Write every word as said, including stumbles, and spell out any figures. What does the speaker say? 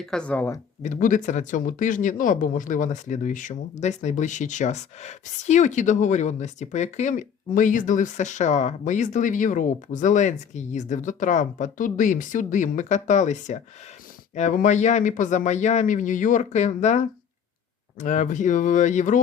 І казала, відбудеться на цьому тижні, ну або, можливо, на слідуючому, десь найближчий час. Всі оті договоренності, по яким ми їздили в С Ш А, ми їздили в Європу, Зеленський їздив до Трампа, туди, сюди, ми каталися е, в Майамі, поза Майамі, в Нью-Йорк, да? е, в, в Європу.